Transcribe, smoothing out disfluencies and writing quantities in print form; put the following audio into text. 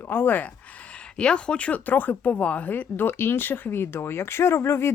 Але я хочу трохи поваги до інших відео. Якщо я роблю відео,